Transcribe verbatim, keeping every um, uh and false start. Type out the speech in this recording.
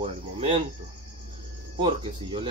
Por el momento, porque si yo le